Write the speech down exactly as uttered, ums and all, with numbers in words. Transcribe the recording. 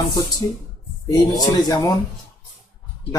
করছি। এই মিছিলে যেমন।